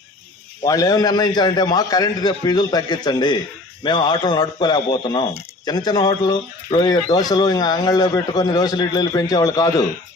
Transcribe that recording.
వాళ్ళు ఏం నిర్ణయించారంటే, మాకు కరెంటు ఫీజులు తగ్గించండి, మేము హోటల్ నడుపుకోలేకపోతున్నాం. చిన్న చిన్న హోటళ్ళు దోశలు ఇంకా అంగళ్ళలో పెట్టుకొని దోశలు ఇడ్లీలు పెంచేవాళ్ళు కాదు.